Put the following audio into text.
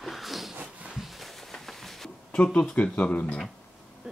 ちょっとつけて食べるんだよ。